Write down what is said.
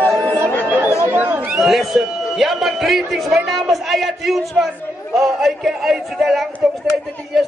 Blessed. Ja man, greetings. My naam is Aya Tunes, man. I can uit de Langstong stryd in die eerste.